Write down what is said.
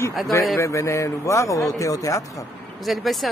Venez nous voir au théâtre. Vous allez passer.